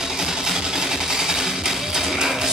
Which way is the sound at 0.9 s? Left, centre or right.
Centre.